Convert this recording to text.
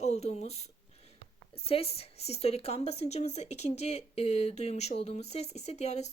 Olduğumuz ses sistolik kan basıncımızı, ikinci duymuş olduğumuz ses ise.